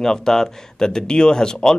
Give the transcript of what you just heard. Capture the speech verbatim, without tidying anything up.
Avtar that the D O has already